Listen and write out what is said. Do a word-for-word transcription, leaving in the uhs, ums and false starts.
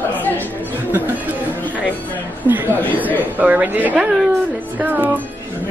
Hi. But we're ready to go. Let's go.